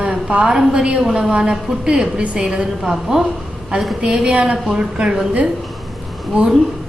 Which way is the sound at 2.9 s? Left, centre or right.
Centre.